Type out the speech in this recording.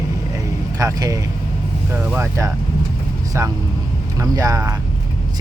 ไอ้ car care ก็ว่าจะ สั่ง น้ำยา